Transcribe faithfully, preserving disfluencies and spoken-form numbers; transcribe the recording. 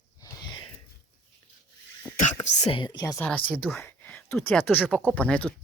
Так, все, я зараз іду. Тут я дуже покопана, я тут.